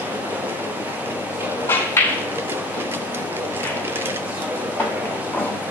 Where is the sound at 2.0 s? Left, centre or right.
Left.